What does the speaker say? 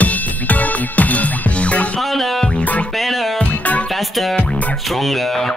Harder, better, faster, stronger.